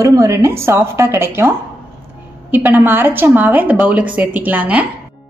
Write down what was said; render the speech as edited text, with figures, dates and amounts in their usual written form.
மொறுமொறுன்னு சாஃப்டாக கிடைக்கும். இப்போ நம்ம அரைச்ச மாவை இந்த பவுலுக்கு சேர்த்திக்கலாங்க.